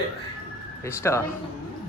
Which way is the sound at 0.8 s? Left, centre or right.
Centre.